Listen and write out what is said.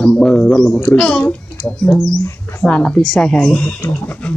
បើរត់លមកគ្រឹះ បានអភិសេសហើយ។